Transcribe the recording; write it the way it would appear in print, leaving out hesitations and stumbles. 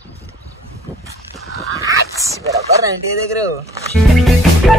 बराबर 90 देख रहे हो।